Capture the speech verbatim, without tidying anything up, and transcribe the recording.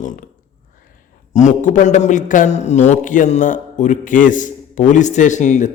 മുക്കുപണ്ടം വിൽക്കാൻ നോക്കിയെന്ന ഒരു case police സ്റ്റേഷനിൽ.